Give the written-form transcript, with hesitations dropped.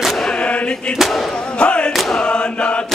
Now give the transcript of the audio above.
ویݨ کیتا، ہائے نانا۔